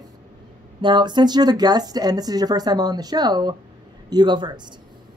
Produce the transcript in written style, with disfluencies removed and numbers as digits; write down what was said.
Now, since you're the guest and this is your first time on the show, you go first.